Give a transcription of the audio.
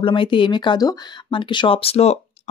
అయితే ఏమీ కాదు. మనకి షాప్స్లో.